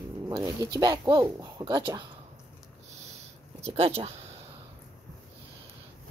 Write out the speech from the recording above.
I'm gonna get you back. Whoa, gotcha. Gotcha, gotcha.